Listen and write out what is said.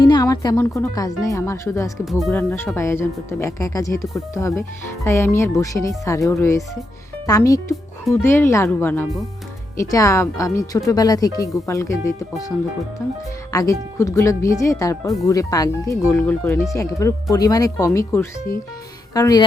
দিনে আমার তেমন কোনো কাজ নাই, আমার শুধু আজকে ভোগ রান্নার সব আয়োজন করতে হবে। একা একা যেহেতু করতে হবে তাই আমি আর বসে নেই, স্যারেও রয়েছে। তা আমি একটু খুদের লাড়ু বানাবো। এটা আমি ছোটোবেলা থেকেই গোপালকে দিতে পছন্দ করতাম। আগে খুদগুলো ভেজে তারপর গুড়ে পাক দিয়ে গোল গোল করে নিয়েছি। একেবারে পরিমাণে কমই করছি, কারণ এর